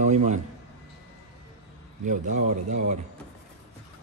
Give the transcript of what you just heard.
Hein, mano? Meu, da hora, da hora.